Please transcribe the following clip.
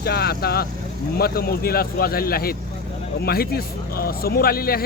आता मतमोजणीला सुरुवात झालेली आहे. माहिती समोर आलेली आहे.